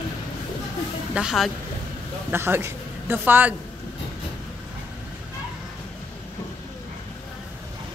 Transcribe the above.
The hug. The hug. The fog.